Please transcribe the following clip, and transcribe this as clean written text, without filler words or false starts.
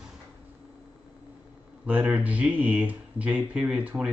Letter G, J period.